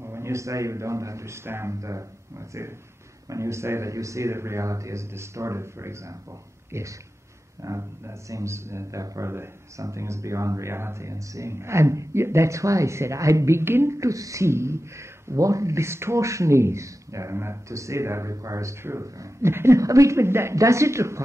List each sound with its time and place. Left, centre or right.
0.0 s a man's voice: right